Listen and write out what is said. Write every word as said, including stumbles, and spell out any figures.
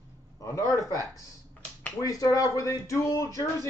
On to artifacts. We start off with a dual jersey.